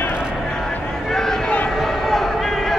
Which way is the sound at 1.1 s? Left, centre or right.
Centre.